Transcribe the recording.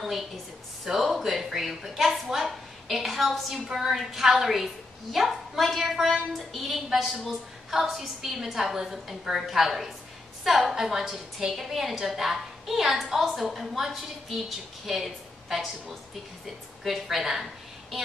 Only is it so good for you, but guess what? It helps you burn calories. Yep, my dear friend, eating vegetables helps you speed metabolism and burn calories. So I want you to take advantage of that, and also I want you to feed your kids vegetables because it's good for them.